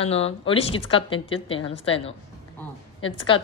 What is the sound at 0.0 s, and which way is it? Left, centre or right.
A woman's voice, centre.